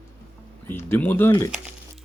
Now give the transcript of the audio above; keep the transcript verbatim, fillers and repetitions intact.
Йдемо далі.